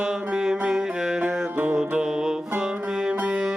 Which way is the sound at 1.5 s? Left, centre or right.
Right.